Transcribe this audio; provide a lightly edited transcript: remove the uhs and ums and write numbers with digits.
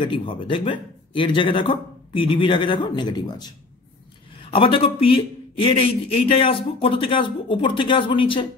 Negative হবে, দেখবে এর জায়গায় দেখো পিডিবির আগে দেখো নেগেটিভ আছে। আবার দেখো পি এর এইটাই আসবো, কোথা থেকে আসবো? ওপর থেকে আসবো নিচে।